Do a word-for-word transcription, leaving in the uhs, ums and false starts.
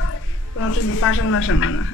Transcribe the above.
不知道这是发生了什么呢？